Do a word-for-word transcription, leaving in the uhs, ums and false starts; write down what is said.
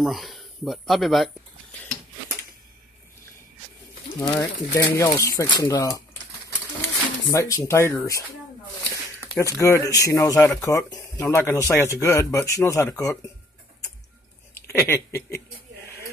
But I'll be back. All right, Danielle's fixing to make some taters. It's good that she knows how to cook. I'm not gonna say it's good, but she knows how to cook.